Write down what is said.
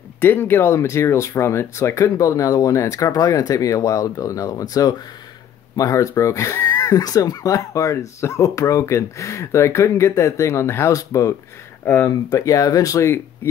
Didn't get all the materials from it, so I couldn't build another one, and it's probably going to take me a while to build another one. So my heart's broken. So my heart is so broken that I couldn't get that thing on the houseboat. But yeah, eventually,